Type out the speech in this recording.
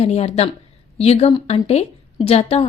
అని అర్థం. యుగం అంటే జత.